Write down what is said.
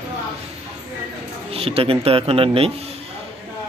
সেটা কিন্তু এখন আর নেই।